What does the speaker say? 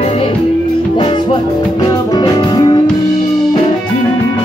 That's what love will make you do.